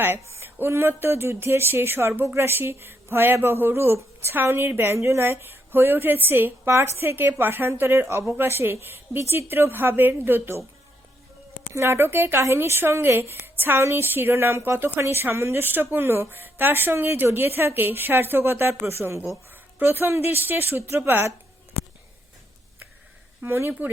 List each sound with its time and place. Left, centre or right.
0.2 s a woman's voice: right
11.7 s a woman's voice: right
23.4 s a woman's voice: right